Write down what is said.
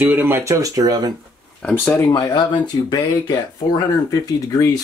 Do it in my toaster oven. I'm setting my oven to bake at 450 degrees.